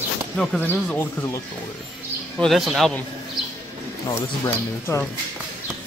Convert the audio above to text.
No, because I knew this was old because it looked older. Oh, that's an album. No, this is brand new too. Oh.